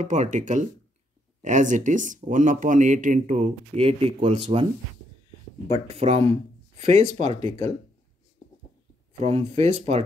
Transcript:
Particle as it is, 1 upon 8 into 8 equals 1. But from phase particle,